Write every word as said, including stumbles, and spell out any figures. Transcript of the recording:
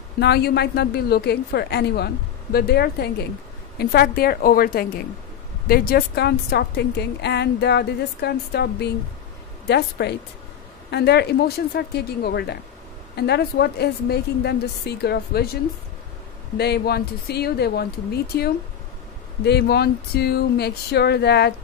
Now you might not be looking for anyone, but they are thinking. In fact, they are overthinking. They just can't stop thinking, and, uh, they just can't stop being desperate, and their emotions are taking over them. And that is what is making them the seeker of visions. They want to see you, they want to meet you, they want to make sure that